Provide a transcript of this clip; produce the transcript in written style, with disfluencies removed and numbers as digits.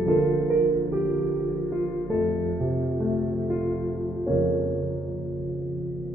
(no speech)